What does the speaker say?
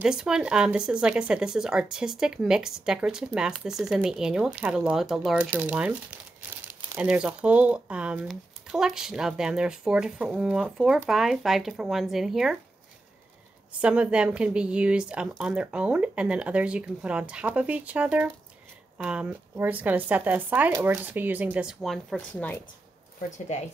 This one, this is, like I said, this is Artistic Mixed Decorative Mask. This is in the annual catalog, the larger one. And there's a whole collection of them. There's four or five different ones in here. Some of them can be used on their own, and then others you can put on top of each other. We're just going to set that aside, and we're just going to be using this one for tonight, for today.